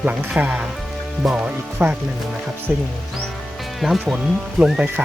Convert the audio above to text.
หลังคาบ่ออีกฟากหนึ่งนะครับ ซึ่ง น้ำฝนลงไปขัง